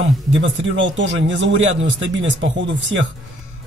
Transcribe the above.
Демонстрировал тоже незаурядную стабильность по ходу всех.